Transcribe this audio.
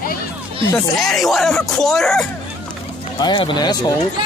Does anyone have a quarter? I have an asshole.